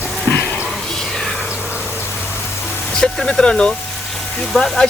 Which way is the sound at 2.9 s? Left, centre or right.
Centre.